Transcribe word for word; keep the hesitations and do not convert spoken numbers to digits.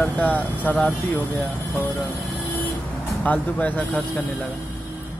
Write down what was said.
लड़का शरारती हो गया और फालतू पैसा खर्च करने लगा।